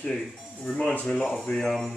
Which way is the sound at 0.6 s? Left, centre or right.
Left.